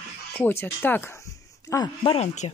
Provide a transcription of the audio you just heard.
Котя, так. А, баранки.